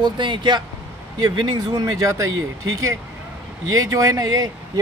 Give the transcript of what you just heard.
बोलते हैं क्या, ये विनिंग जोन में जाता है ये, ठीक है। ये जो है ना ये।